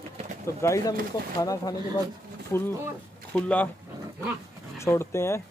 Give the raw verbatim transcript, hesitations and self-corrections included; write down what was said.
तो गाइस हम इनको खाना खाने के बाद फुल खुला छोड़ते हैं।